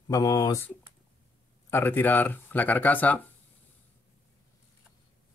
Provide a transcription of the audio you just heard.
Vamos a retirar la carcasa.